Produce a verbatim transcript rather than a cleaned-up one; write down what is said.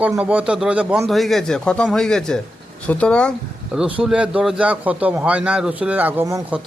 নবুয়তের দরজা বন্ধ হয়ে গেছে, খতম হয়ে গেছে। সুতরাং রসুলের দরজা খতম হয় না, রসুলের আগমন খতম।